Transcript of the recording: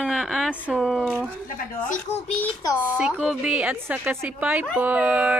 Mga aso. Si Kubito. Si Kobe at saka si Piper.